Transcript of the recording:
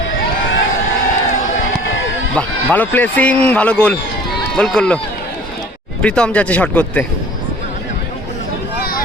বাহ, ভালো প্লেসিং, ভালো গোল, গোল করলো। প্রীতম যাচ্ছে শট করতে।